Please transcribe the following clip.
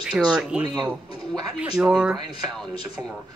Pure evil. How do you respond to Brian Fallon, who's a former